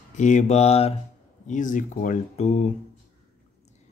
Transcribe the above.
A bar is equal to.